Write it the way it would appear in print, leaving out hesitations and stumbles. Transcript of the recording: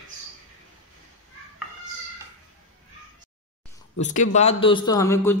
उसके बाद दोस्तों हमें कुछ